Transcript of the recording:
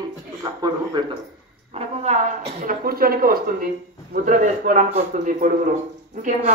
ఇట్లా పొడుగు పెడతారు. మనకు ఇలా కూర్చోనికే వస్తుంది, ముద్ర వేసుకోవడానికి వస్తుంది పొడుగులో. ఇంకేం.